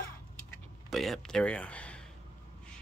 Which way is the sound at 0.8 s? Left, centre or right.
Centre.